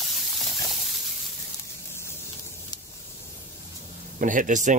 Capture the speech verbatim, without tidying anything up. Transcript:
I'm gonna hit this thing.